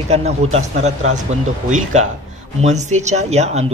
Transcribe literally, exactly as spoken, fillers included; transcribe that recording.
नागरिकांना होत असणारा त्रास बंद होईल का? मनसेच्या या आंदोलनात.